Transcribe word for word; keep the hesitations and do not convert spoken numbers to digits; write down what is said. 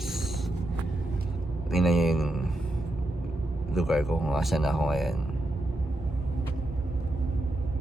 Tingnan niyo yung lugar ko kung asan ako ngayon.